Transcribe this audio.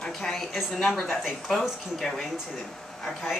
okay, is the number that they both can go into, okay?